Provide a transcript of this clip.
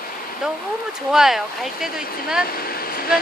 너무 좋아요. 갈 때도 있지만 주변.